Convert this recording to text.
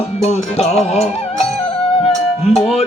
মাতা।